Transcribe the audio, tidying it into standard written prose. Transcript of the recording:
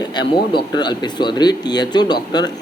MO doctor Alpesh Chaudhary, THO doctor.